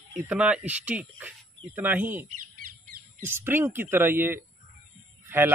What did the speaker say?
इतना स्टिक, इतना ही स्प्रिंग की तरह ये फैला।